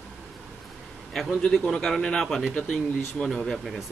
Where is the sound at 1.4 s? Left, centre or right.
Centre.